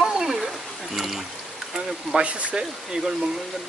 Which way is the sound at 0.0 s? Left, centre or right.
Centre.